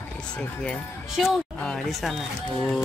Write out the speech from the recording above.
You see here. Show. Oh, this one. Oh.